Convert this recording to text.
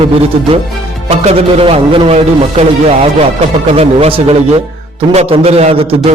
ಬೀರುತ್ತಿದ್ದು, ಪಕ್ಕದಲ್ಲಿರುವ ಅಂಗನವಾಡಿ ಮಕ್ಕಳಿಗೆ ಹಾಗೂ ಅಕ್ಕಪಕ್ಕದ ನಿವಾಸಿಗಳಿಗೆ ತುಂಬಾ ತೊಂದರೆಯಾಗುತ್ತಿದ್ದು.